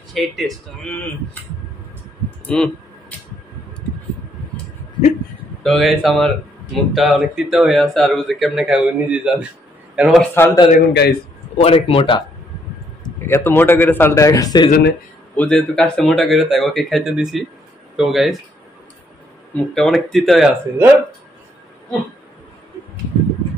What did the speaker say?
সেই টেস্ট। তো গাইস আমার মুখটা অনেক তিতা হয়ে আছে, আর ও যে কেমনে খায় ও নিজেই জানে। কারণ আমার ছালটা দেখুন গাইস অনেক মোটা, এত মোটা করে ছালটা কাটছে, এই জন্য ও যেহেতু কাটছে মোটা করে তাই ওকে খাইতে দিছি। তো গাইস মুখটা অনেক তিতা হয়ে আছে।